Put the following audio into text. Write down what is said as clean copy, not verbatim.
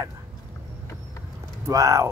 Wow.